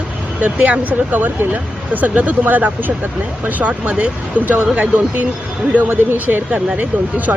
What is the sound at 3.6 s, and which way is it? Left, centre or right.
Speech, right.